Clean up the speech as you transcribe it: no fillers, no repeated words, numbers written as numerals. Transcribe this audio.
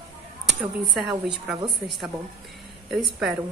Eu vim encerrar o vídeo pra vocês, tá bom? Eu espero.